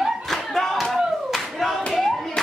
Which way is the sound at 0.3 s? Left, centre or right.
Centre.